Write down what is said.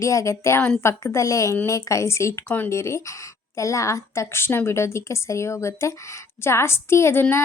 ಆಗುತ್ತೆ. ಒಂದು ಪಕ್ಕದಲ್ಲೇ ಎಣ್ಣೆ ಕಾಯಿಸಿ ಇಟ್ಕೊಂಡಿರಿ. ಎಲ್ಲ ಆದ ತಕ್ಷಣ ಬಿಡೋದಕ್ಕೆ ಸರಿ ಹೋಗುತ್ತೆ. ಜಾಸ್ತಿ ಅದನ್ನು.